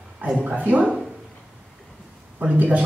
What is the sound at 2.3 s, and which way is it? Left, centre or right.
Speech, right.